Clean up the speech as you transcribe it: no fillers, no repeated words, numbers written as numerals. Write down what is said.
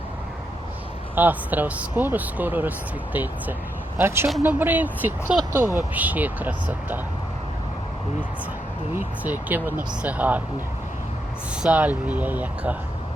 Астра ось скоро-скоро розцвітеться. А чорнобривці, то взагалі красота. Дивіться, дивіться, яке воно все гарне. Сальвія яка.